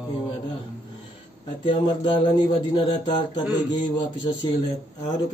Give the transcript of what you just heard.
Ima da. Ati mardalan iba di na datar, tarbege iba piso silet. Aha dope.